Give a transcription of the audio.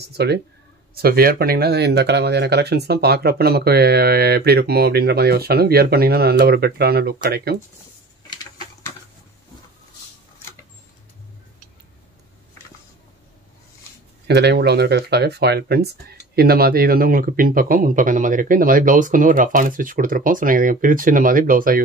சொல்லி. So wear பண்ணிங்கன்னா இந்த மாதிரியான கலெக்ஷன்ஸ்லாம் பார்க்குறப்ப நமக்கு எப்படி இருக்குமோ அப்படின்ற மாதிரி யோசிச்சாலும் வியர் பண்ணிங்கன்னா நல்ல ஒரு பெட்டரான லுக் கிடைக்கும். இதுலேயும் உள்ள வந்துருக்கிறது ஃபுல்லாகவே ஃபாயில் பிரிண்ட்ஸ். இந்த மாதிரி இது வந்து உங்களுக்கு பின் பக்கம் முன் பக்கம் இந்த மாதிரி இருக்குது. இந்த மாதிரி ப்ளவுஸ்க்கு வந்து ஒரு ரஃபான ஸ்டிச் கொடுத்துருப்போம். ஸோ நீங்கள் பிரித்து இந்த மாதிரி ப்ளவுஸாக.